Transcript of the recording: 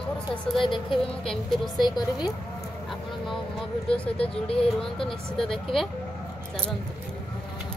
ଶେଷ ଯାଏ ଦେଖିବେ ମୁଁ କେମିତି ରୋଷେଇ କରିବି। ଆପଣ ମୋ ଭିଡ଼ିଓ ସହିତ ଯୋଡ଼ି ହେଇ ରୁହନ୍ତୁ, ନିଶ୍ଚିତ ଦେଖିବେ। ଚାଲନ୍ତୁ।